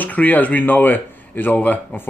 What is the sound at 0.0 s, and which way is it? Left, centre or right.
Speech, left.